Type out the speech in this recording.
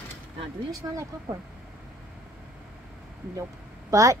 Now, do you smell like popcorn? Nope. But